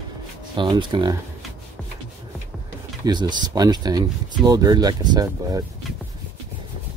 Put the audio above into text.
So I'm just gonna use this sponge thing. It's a little dirty, like I said, but.